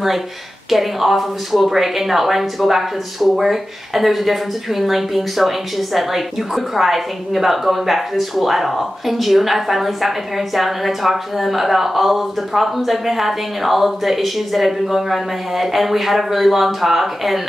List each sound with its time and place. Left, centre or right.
0.7 s speech: centre